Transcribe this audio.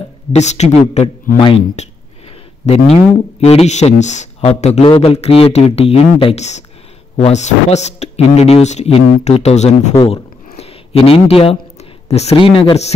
Distributed Mind. The new editions of the Global Creativity Index was first introduced in 2004. In India, the Srinagar